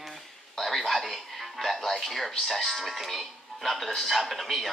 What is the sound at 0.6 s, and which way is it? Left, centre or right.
A man's voice, centre.